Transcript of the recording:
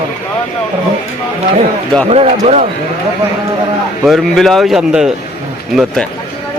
ഇതാ പെരുമ്പിലാവ് ചന്ത ഇന്നത്തെ.